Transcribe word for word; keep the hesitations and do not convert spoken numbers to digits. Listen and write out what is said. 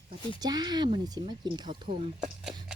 สวัสดีจ้ามื้อนี้สิมากินข้าวทง